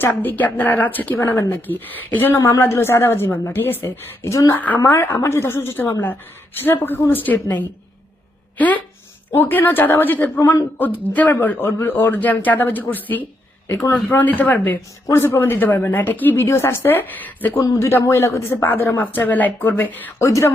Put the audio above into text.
চাপ দিয়ে কি আপনারা রাজসাক্ষী বানাবেন নাকি? এই জন্য মামলা দিল, চাঁদাবাজি মামলা, ঠিক আছে? এই জন্য আমার আমার যে দর্শন চেষ্টা মামলা, সেটার পক্ষে কোনো স্টেপ নাই। হ্যাঁ, ওকে না চাঁদাবাজিতে প্রমাণ ও দিতে পারবে? ওর যে আমি চাঁদাবাজি করছি এর কোনো প্রমাণ দিতে পারবে? কোনো কিছু প্রমাণ দিতে পারবে না। এটা কি ভিডিও ছাড়ছে যে কোন দুইটা মহিলা করতেছে পা ধরে মাপ চাবে, লাইভ করবে, ওই দুটা।